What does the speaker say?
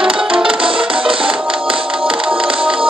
(no speech)